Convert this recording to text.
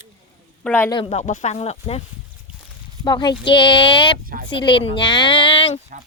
บัวลอยเริ่มบอกบ่ฟังแล้วนะ บอกให้เก็บ สิเล่นหยัง